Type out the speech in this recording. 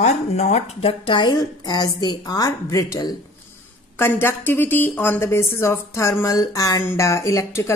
Are not ductile as they are brittle. Conductivity on the basis of thermal and electrical.